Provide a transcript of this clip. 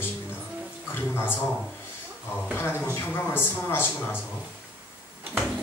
것입니다. 그리고 나서 하나님은 평강을 선언하시고 나서.